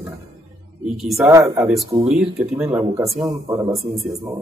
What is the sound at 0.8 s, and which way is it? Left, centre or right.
Speech, centre.